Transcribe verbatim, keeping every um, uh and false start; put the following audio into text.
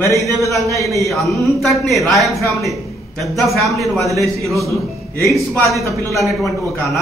మరి ఇదే విధంగా ఈయన అంతటినీ రాయల్ ఫ్యామిలీ, పెద్ద ఫ్యామిలీని వదిలేసి ఈరోజు ఎయిడ్స్ బాధిత పిల్లలు అనేటువంటి ఒక.